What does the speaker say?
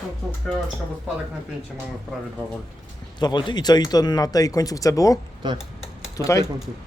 Końcówkę oczka, bo spadek napięcia mamy prawie 2 V. 2 V. I co, i to na tej końcówce było? Tak. Tutaj? Na tej końcówce.